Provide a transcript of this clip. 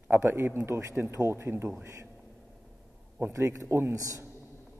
Aber eben durch den Tod hindurch und legt uns